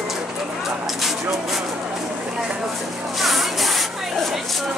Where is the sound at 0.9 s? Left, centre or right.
Centre.